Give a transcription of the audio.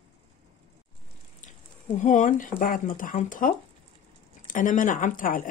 وهون بعد ما طحنتها أنا ما نعمتها على.